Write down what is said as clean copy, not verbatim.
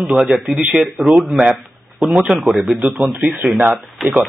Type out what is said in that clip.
2030-এর road map উন্মোচন করে বিদ্যুৎমন্ত্রী শ্রী নাথ একথা।